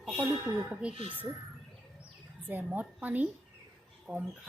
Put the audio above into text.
সকলো পুৰুষকে কৈছোঁ যে মদ পানী কম খাওক।